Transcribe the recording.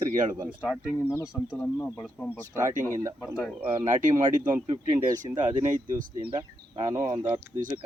ಹೇಳಬಲ್ಲೆ. ಸ್ಟಾರ್ಟಿಂಗ್ ಇಂದನೂ ಸಂತುಲನ ಬಳಸ್ಕೊಂಡ್ ಬರ್ತಾ ಸ್ಟಾರ್ಟಿಂಗಿಂದ ಒಂದು ನಾಟಿ ಮಾಡಿದ್ದು ಒಂದು 15 ಡೇಸಿಂದ, 15 ದಿವಸದಿಂದ ನಾನು ಒಂದು 10 ದಿವಸಕ್ಕೆ.